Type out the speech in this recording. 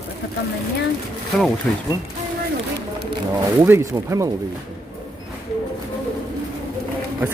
잠깐만요. 85,020원? 80,500. 아, 520원, 80,520원. 아,